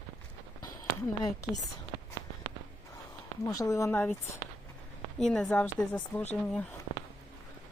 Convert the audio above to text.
На якісь, можливо, навіть і не завжди заслужені.